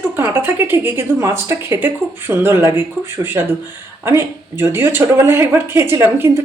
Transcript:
একটু কাঁটা থাকে ঠিকই, কিন্তু মাছটা খেতে খুব সুন্দর লাগে, খুব সুস্বাদু। আমি যদিও ছোটোবেলায় একবার খেয়েছিলাম, কিন্তু।